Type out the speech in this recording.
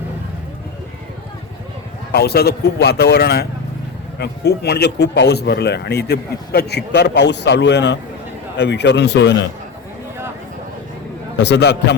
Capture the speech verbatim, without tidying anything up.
पावसाचं खूप वातावरण आहे, कारण खूप म्हणजे खूप पाऊस भरला आहे आणि इथे इतका चिक्कार पाऊस चालू आहे ना, त्या विचारून सोय नाही. तसं तर अख्ख्या.